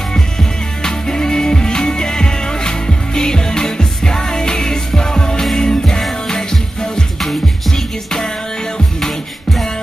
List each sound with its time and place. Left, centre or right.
0.1 s music: left
7.2 s music: centre